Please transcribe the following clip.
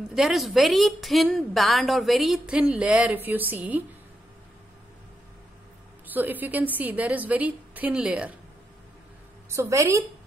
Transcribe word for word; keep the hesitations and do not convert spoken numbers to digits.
There is very thin band or very thin layer if you see. So if you can see, there is very thin layer. So very